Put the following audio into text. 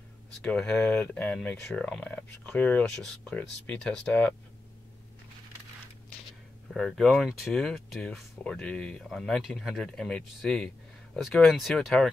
Let's go ahead and make sure all my apps are clear. Let's just clear the speed test app. We are going to do 4G on 1900 MHz. Let's go ahead and see what tower